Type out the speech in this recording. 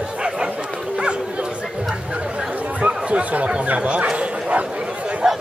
Faute sur la première barre.